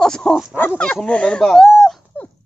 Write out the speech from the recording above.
Kosom. Abo kosom no nani ba.